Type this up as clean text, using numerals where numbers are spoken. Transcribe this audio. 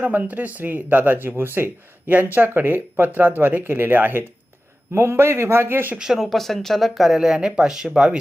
मंत्री श्री दादाजी भुसे यांच्याकडे पत्राद्वारे केलेले आहेत. मुंबई विभागीय शिक्षण उपसंचालक कार्यालयाने 522.